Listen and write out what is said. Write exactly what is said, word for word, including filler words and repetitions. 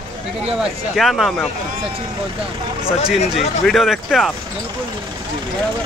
टिकरिया बादशाह। क्या नाम है आपका? सचिन फौजदार। सचिन जी, वीडियो देखते हैं आप? बिल्कुल। जी। बराबर।